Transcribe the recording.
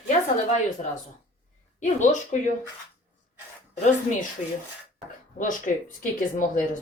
Я заливаю зразу. І ложкою розмішую. Так, ложкою скільки змогли.